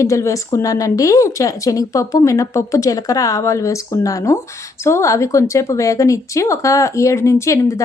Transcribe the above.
గింజలు వేసుకున్నానండి. శనగపప్పు, మినప్పప్పు, జీలకర్ర, ఆవాలు వేసుకున్నాను. సో అవి కొంచెంసేపు వేగనిచ్చి ఒక 7 నుంచి 8.